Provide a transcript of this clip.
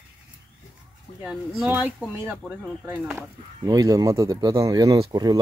Ya no hay comida, por eso no traen las vaquitas. No, y las matas de plátano ya no les corrió el